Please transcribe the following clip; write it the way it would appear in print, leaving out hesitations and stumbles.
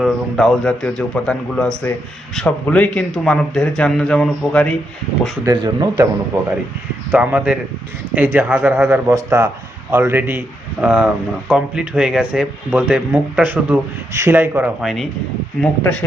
এবং ডাউল জাতীয় যে উপাদানগুলো আছে সবগুলোই কিন্তু মানবদেহের জন্য যেমন উপকারী, পশুদের জন্যও তেমন উপকারী। তো আমাদের এই যে হাজার হাজার বস্তা অলরেডি কমপ্লিট হয়ে গেছে, বলতে মুখটা শুধু সেলাই করা হয়নি, মুখটা।